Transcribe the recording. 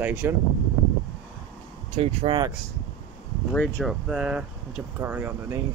Station. Two tracks, bridge up there, which I'm currently underneath.